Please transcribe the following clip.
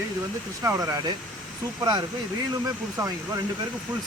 இது வந்து கிருஷ்ணாவோட ராடு, சூப்பராக இருக்கும். ரீலுமே புதுசாக வாங்கியிருக்கோம். ரெண்டு பேருக்கும் ஃபுல்.